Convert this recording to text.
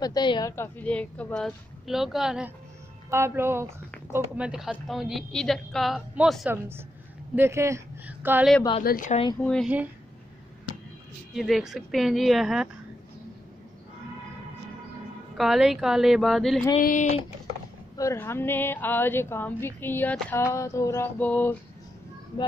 पता है यार, काफ़ी देर के बाद लोग आ रहे हैं। आप लोगों को मैं दिखाता हूँ जी इधर का मौसम। देखें काले बादल छाए हुए हैं, ये देख सकते हैं जी, यह काले काले बादल हैं। और हमने आज काम भी किया था थोड़ा बहुत।